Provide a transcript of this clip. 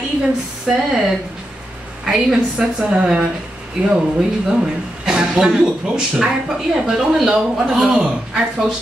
Even said to her, "Yo, where you going?" And Oh, you approached her. Yeah, but on the low, on the low. I approached.